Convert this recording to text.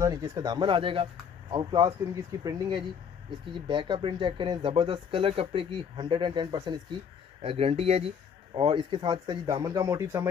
नीचे इसका दामन आ जाएगा। आउट क्लास की इसकी प्रिंटिंग है जी। इसकी जी बैक का प्रिंट चेक करें, ज़बरदस्त कलर कपड़े की 110% इसकी गारंटी है जी। और इसके साथ इसका जी दामन का मोटिव समझ।